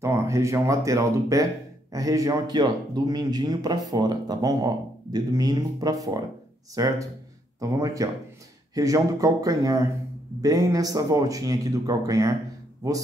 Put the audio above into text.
Então, ó, região lateral do pé é a região aqui, ó, do mindinho para fora, tá bom? Ó, dedo mínimo para fora, certo? Então, vamos aqui, ó. Região do calcanhar, bem nessa voltinha aqui do calcanhar,